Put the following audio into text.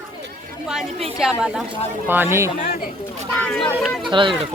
पाणी प्यायचे आम्हाला. पाणी. चला तिकडे.